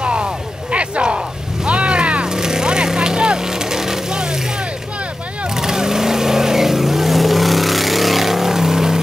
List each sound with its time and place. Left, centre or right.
0.0 s a sound: right
2.2 s vehicle: right
5.5 s vehicle: centre